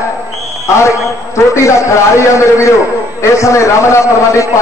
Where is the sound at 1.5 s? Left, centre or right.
Left.